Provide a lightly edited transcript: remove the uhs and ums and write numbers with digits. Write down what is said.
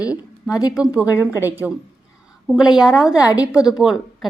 மதிப்பும் புகழும் கிடைக்கும். உங்களை யாராவது அடிப்பது போல்.